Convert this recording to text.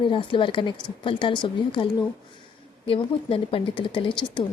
రాశుల వారికి అనేక సుఫలితాలు, శుభయోగాలను ఇవ్వబోతుందని పండితులు తెలియజేస్తూ.